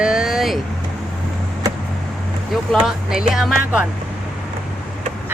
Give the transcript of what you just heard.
ย ยกล้อไหนเรียกอาม่าก่อน